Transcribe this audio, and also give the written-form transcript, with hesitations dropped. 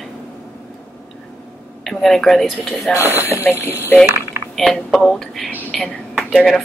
I'm gonna grow these bitches out and make these big and bold, and they're gonna